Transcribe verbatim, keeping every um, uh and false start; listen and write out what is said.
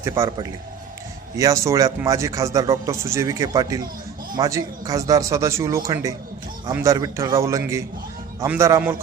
ते पार पडले. या सोहळ्यात माजी खासदार डॉक्टर सुजय विखे पाटील, माजी खासदार सदाशिव लोखंडे, आमदार विठ्ठलराव लंघे, आमदार अमोल.